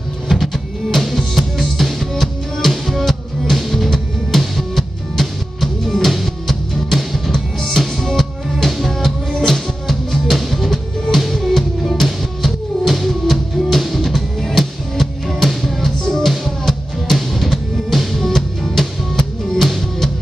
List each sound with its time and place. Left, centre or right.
0.3 s music: centre
9.3 s music: centre